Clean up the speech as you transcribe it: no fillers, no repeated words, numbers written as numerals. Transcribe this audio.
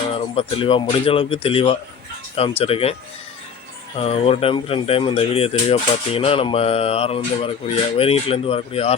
ரொம்ப தெளிவாக, முடிஞ்ச அளவுக்கு தெளிவாக காமிச்சிருக்கேன். ஒரு டைமுக்கு ரெண்டு டைம் இந்த வீடியோ தெளிவாக பார்த்தீங்கன்னா நம்ம ஆர்எல்லேருந்து வரக்கூடிய ஒயரிங்லேருந்து வரக்கூடிய ஆர்.